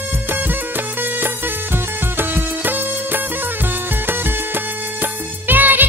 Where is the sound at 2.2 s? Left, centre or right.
Right.